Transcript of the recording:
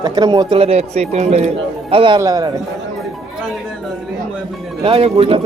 ചക്കര മുഖത്തുള്ളൊരു എക്സൈറ്റ്മെന്റ് അത് വേറെ ലെവലാണ്. ഞാൻ.